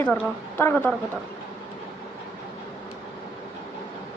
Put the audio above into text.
തുറന്നോ, തുറക്ക് തുറക്ക് തുറക്ക്.